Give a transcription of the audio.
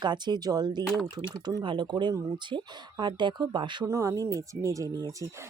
গাছে জল দিয়ে উঠোন টুঠুন ভালো করে মুছে, আর দেখো বাসনও আমি মেজে নিয়েছি।